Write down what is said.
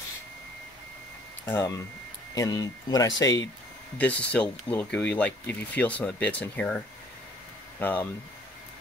And when I say this is still a little gooey, like if you feel some of the bits in here,